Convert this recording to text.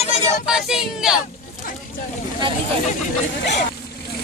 Singham.